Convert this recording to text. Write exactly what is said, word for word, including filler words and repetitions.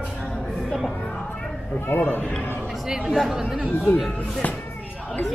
Actually இது வந்து நம்ம.